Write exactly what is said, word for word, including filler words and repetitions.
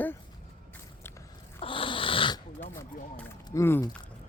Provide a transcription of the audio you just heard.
ဟိုရောက်မှပြောမှာလား။ อืม။